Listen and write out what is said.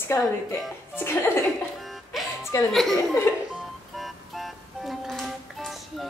力抜いて、力抜いて、力抜いて。なんか恥ずかしい。